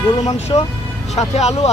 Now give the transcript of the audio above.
গরুর মাংস সাথে আলু।